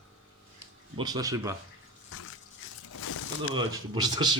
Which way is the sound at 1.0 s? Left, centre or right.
Centre.